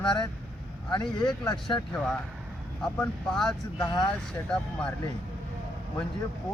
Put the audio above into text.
आहेत. आणि एक लक्षात ठेवा, आपण 5-10 सेटअप मारले म्हणजे.